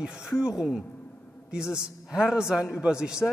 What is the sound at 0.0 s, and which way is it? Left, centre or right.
A woman's voice, centre.